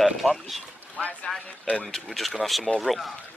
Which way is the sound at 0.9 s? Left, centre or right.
Left.